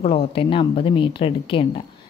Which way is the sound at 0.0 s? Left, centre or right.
Left.